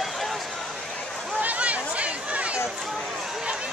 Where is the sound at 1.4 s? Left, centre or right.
Right.